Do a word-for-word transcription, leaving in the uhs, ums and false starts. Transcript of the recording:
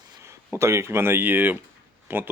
Ну, так як в мене є.